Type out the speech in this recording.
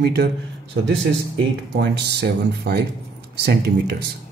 So this is 8.75 centimeters.